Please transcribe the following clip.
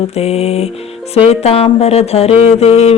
శ్వేతాంబరధరే దేవి.